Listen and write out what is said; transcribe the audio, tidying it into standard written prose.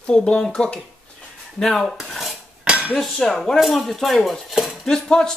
Full-blown cooking. Now, this what I wanted to tell you was, this pot